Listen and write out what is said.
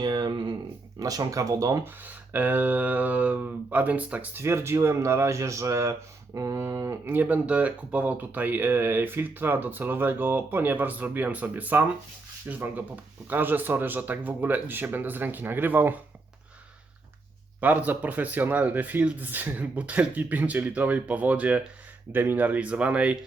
Nasionka wodą. A więc tak, stwierdziłem na razie, że nie będę kupował tutaj filtra docelowego, ponieważ zrobiłem sobie sam. Już Wam go pokażę. Sorry, że tak w ogóle dzisiaj będę z ręki nagrywał. Bardzo profesjonalny filtr z butelki 5-litrowej po wodzie demineralizowanej.